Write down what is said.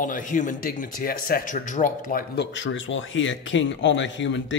Honor, human dignity, etc. dropped like luxuries, while here king, honor, human dignity.